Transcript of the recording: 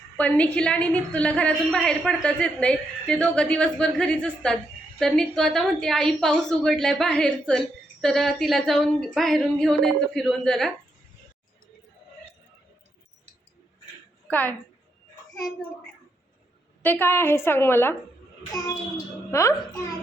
पण निखिल आणि नित्तूला घरातून बाहेर पडताच येत नाही, ते दोघं दिवसभर घरीच असतात. तर नित्तू आता म्हणते, आई पाऊस उघडलाय, बाहेर चल. तर तिला जाऊन बाहेरून घेऊन येतो फिरवून जरा. काय ते काय आहे सांग मला. हां.